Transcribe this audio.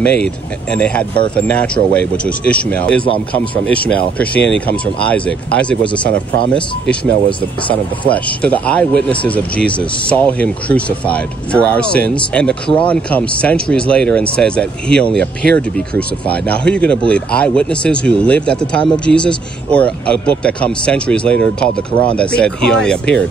Made, and they had birth a natural way, which was Ishmael. Islam comes from Ishmael. Christianity comes from Isaac. Isaac was the son of promise. Ishmael was the son of the flesh. So the eyewitnesses of Jesus saw him crucified for our sins, and the Quran comes centuries later and says that he only appeared to be crucified. Now, who are you going to believe? Eyewitnesses who lived at the time of Jesus, or a book that comes centuries later called the Quran that said he only appeared?